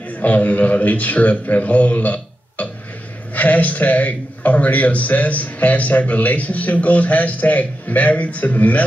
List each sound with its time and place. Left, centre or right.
0.2 s a man's voice: left
3.3 s a man's voice: left